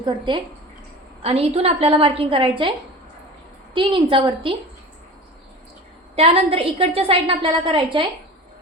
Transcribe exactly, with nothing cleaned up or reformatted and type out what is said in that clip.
करते आणि इथून आपल्याला मार्किंग करायचं आहे तीन इंचावरती. त्यानंतर इकडच्या साईडनं आपल्याला करायचं आहे.